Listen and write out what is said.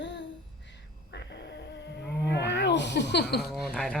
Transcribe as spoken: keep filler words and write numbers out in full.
โอ้ ถ่าย